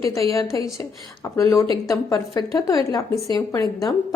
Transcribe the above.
તૈયાર થઈ છે. આપણો લોટ એકદમ પરફેક્ટ હતો એટલે આપણી સેવ પણ એકદમ.